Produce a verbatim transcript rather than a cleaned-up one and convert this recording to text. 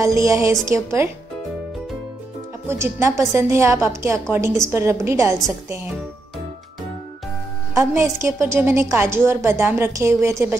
डाल लिया है इसके ऊपर। आपको जितना पसंद है आप आपके अकॉर्डिंग इस पर रबड़ी डाल सकते हैं। अब मैं इसके ऊपर जो मैंने काजू और बादाम रखे हुए थे।